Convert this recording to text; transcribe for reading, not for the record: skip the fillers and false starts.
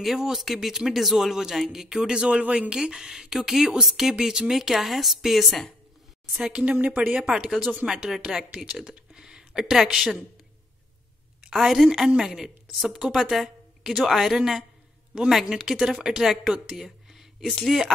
वो उसके बीच में डिजोल्व हो जाएंगे। क्यों डिजोल्व होंगे? क्योंकि उसके बीच में क्या है, स्पेस है। सेकंड हमने पढ़ी है particles of matter attract each other. Attraction, iron and magnet, सबको पता है कि जो आयरन है वो मैग्नेट की तरफ अट्रैक्ट होती है, इसलिए।